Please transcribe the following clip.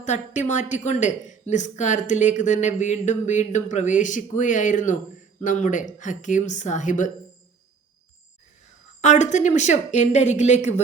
തട്ടിമാറ്റിക്കൊണ്ട് നിസ്കാരത്തിലേക്ക് തന്നെ വീണ്ടും വീണ്ടും പ്രവേശിക്കുകയായിരുന്നു നമ്മുടെ ഹക്കീം സാഹിബ്. അടുത്ത നിമിഷം എന്റെ അരികിലേക്ക്.